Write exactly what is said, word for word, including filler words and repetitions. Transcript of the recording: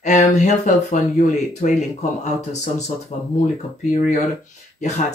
En heel veel van jullie tweeling komen uit some sort van moeilijke periode. Je gaat.